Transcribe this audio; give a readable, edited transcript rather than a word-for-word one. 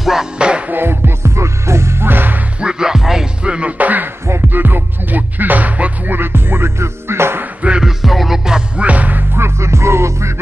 Rock pump all of a sudden go free. With the ounce and a key, pumped it up to a key. My 2020 can see that it's all about bricks. Crips and Bloods, even.